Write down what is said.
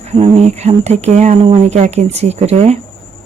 এখন আমি এখান থেকে আনুমানিক 1 ইঞ্চি করে।